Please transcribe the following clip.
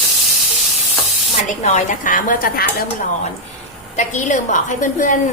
มันเล็กน้อยนะคะ เมื่อกระทะเริ่มร้อน ตะกี้ลืมบอกให้เพื่อนๆ